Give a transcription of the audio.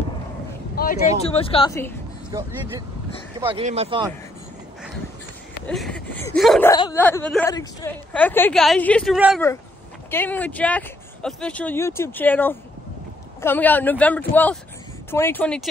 Oh, I drank too much coffee. Let's go. Come on, give me my phone. I'm not even running straight. Okay, guys, just remember, Gaming with Jack official YouTube channel coming out November 12th, 2022.